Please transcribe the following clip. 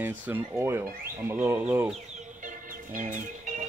And some oil. I'm a little low. And